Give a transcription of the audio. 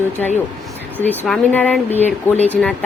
યોજાયો. શ્રી સ્વામિનારાયણ બીએડ કોલેજના.